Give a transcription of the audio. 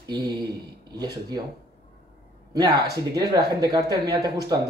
Y eso, tío. Mira, si te quieres ver a Agente Carter, mírate justo.